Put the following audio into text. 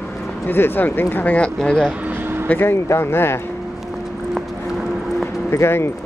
Is it something coming up? No, they're going down there. They're going.